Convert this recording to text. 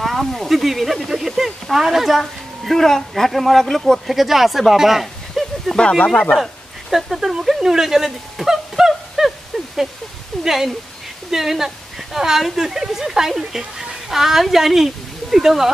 তুই দিবি না দুটো খেতে? আরে যা দূর হ, ঘাটের মরাগুলো কোত্থেকে যে আসে বাবা। বাবা বাবা, তোর মুখে নুড়ো চলে দি। দেয়নি, দেবে না। আমি দুধের কিছু খাইনি, আমি জানি তুই তো।